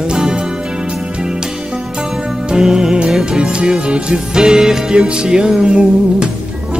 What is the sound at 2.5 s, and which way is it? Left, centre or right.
Music, centre.